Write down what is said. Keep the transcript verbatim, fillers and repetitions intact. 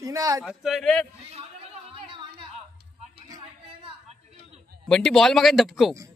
Bunty ball मागे धपकव.